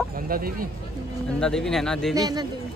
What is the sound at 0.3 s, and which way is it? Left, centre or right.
Speech, right.